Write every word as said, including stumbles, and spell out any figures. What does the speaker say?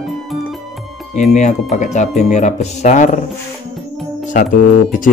Ini aku pakai cabai merah besar satu biji.